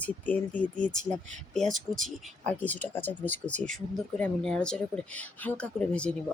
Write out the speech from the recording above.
তেল দিয়ে দিয়েছিলাম পেঁয়াজ কুচি আর কিছুটা কাঁচামরিচ কুচি। সুন্দর করে আমি নাড়াচাড়া করে হালকা করে ভেজে নিব।